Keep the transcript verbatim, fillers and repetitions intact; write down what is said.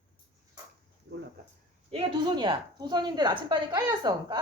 이걸로 할까? 얘가 도선이야. 도선인데 나침반이 깔렸어.